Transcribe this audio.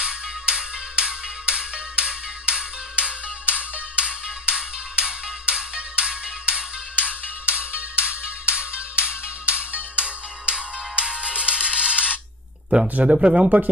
Pronto, já deu pra ver um pouquinho.